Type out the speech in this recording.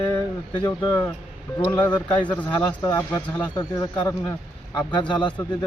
त्याच्यावर ड्रोनला जर काही जर झालं असतं, अपघात झाला असता, त्याचं कारण अपघात झाला असता ते.